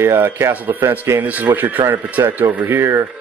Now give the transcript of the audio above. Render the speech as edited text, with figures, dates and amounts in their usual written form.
Castle defense game. This is what you're trying to protect over here.